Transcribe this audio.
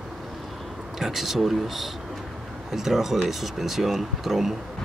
Accesorios, el trabajo de suspensión, cromo.